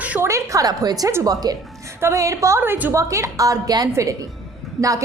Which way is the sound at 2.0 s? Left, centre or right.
Right.